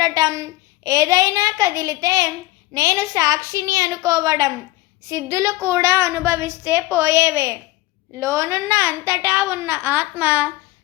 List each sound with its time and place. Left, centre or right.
0.0 s a woman's voice: right